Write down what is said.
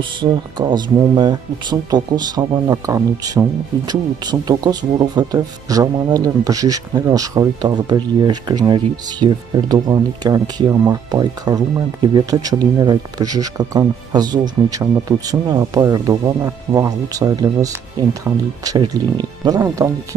կազմում է 80% հավանականություն։ Ինչու 80%, որովհետև ժամանել են բժիշկներ աշխարհի տարբեր երկրներից և Էրդողանի կյանքի համար պայքարում են, և եթե չլիներ այդ բժշկական հզոր միջամտությունը, ապա Էրդողանը վաղուց այլևս կենդանի չէր լինի։ Նրա ընտանիքի